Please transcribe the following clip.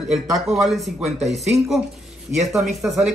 El taco vale 55 y esta mixta sale.